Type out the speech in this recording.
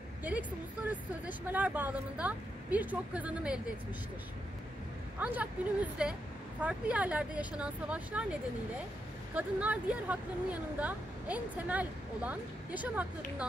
gerekse uluslararası sözleşmeler bağlamında birçok kazanım elde etmiştir. Ancak günümüzde farklı yerlerde yaşanan savaşlar nedeniyle kadınlar diğer haklarının yanında en temel olan yaşam haklarından